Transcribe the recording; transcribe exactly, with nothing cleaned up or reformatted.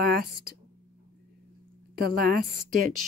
Last, the last stitch.